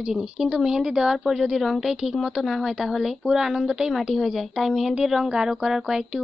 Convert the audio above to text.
জিনিস, কিন্তু মেহেন্দি দেওয়ার পর যদি রংটাই ঠিক মতো না হয় তাহলে পুরো আনন্দটাই মাটি হয়ে যায়। তাই মেহেন্দির রং গাঢ় করার কয়েকটি।